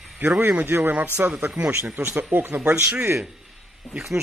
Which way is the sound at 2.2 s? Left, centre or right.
Right.